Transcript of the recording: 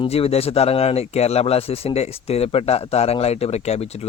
5 വിദേശ താരങ്ങളാണ് കേരള ബ്ലാസ്റ്റേഴ്സിന്റെ സ്ഥിരപ്പെട്ട താരങ്ങളായിട്ട് പ്രഖ്യാപിച്ചിട്ടുള്ളത്.